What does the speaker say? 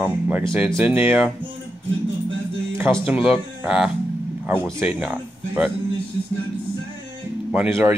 Like I said, it's in there. Custom look, I would say not, but money's already.